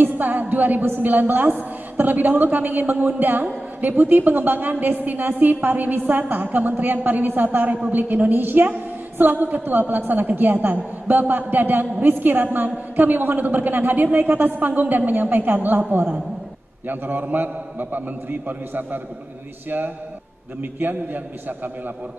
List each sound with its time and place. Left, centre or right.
0.0 s music: right
0.8 s a woman's voice: right
16.8 s a woman's voice: right
20.8 s a woman's voice: right